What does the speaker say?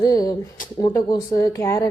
முட்டைக்கோசு, carrot.